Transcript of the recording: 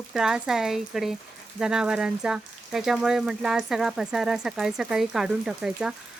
त्रास आहे इकडे जनावरांचा, त्याच्यामुळे म्हटलं आज सगळा पसारा सकाळी सकाळी काढून टाकायचा.